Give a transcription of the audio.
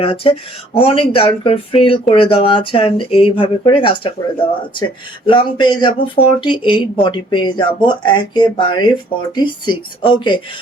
আছে, অনেক দারুণ করে ফ্রিল করে দেওয়া আছে অ্যান্ড এইভাবে করে কাজটা করে দেওয়া আছে। লং পেয়ে যাব 48, বডি পেয়ে যাব একেবারে 46। ওকে।